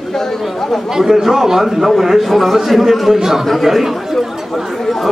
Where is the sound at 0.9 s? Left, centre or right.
Centre.